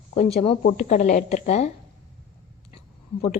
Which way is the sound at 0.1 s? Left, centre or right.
Left.